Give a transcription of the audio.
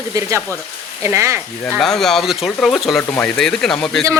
தெரிஞ்சா போதும். என்ன இதெல்லாம் அவங்க சொல்றவங்க சொல்லட்டுமா, இதை எதுக்கு நம்ம பேசி?